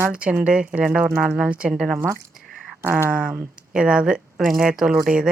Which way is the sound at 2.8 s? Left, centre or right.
Right.